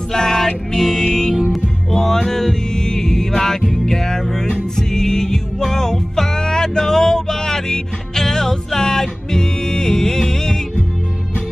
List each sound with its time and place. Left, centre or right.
0.1 s music: centre